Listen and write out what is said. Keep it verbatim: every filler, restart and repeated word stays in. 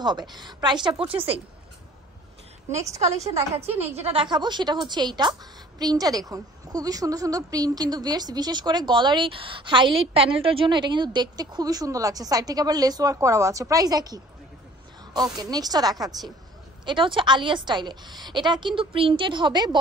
হবে। প্রাইসটা পড়ছে same. Next collection দেখাচ্ছি। নেক্সট যেটা দেখাবো সেটা হচ্ছে এইটা। প্রিন্টটা দেখুন, খুবই সুন্দর সুন্দর প্রিন্ট কিন্তু ভিউয়ার্স, বিশেষ করে গলার এই হাইলাইট প্যানেলটার জন্য এটা কিন্তু দেখতে খুবই সুন্দর লাগছে। সাইড থেকে আবার লেস ওয়ার্ক করাও আছে। প্রাইস একই। ওকে, নেক্সটটা দেখাচ্ছি। এটা হচ্ছে আলিয়া স্টাইলে, এটা কিন্তু প্রিন্টেড হবে।